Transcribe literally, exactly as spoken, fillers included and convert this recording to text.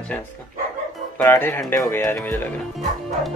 इसका। पराठे ठंडे हो गए यार मुझे लग रहा।